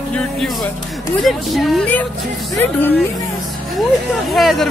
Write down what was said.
YouTuber. मुझे ढूंढनी है, वो तो है इधर।